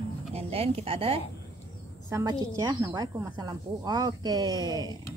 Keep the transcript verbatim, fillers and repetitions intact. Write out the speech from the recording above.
And then kita ada sambal cicah. Nunggu aku masang lampu. Okey.